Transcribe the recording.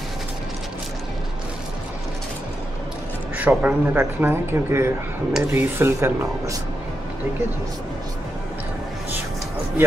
Shopper में रखना है क्योंकि हमें रीफिल करना होगा। ठीक है जी। अब ये।